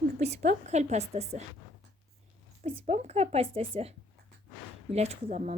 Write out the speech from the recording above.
Çünkü bu spam kalp hastası. Bu spam kalp hastası. İlaç kullanmam.